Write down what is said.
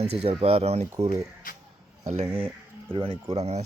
ചിലപ്പോൾ അരമണിക്കൂർ അല്ലെങ്കിൽ ഒരു മണിക്കൂർ അങ്ങനെ.